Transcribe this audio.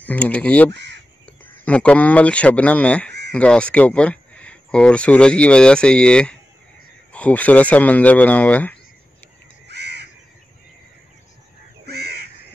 ये देखिए, ये मुकम्मल शबनम है घास के ऊपर और सूरज की वजह से ये खूबसूरत सा मंजर बना हुआ है।